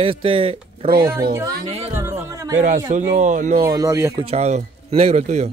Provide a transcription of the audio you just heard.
Este rojo. Negro, rojo. Pero azul no había escuchado. Negro el tuyo.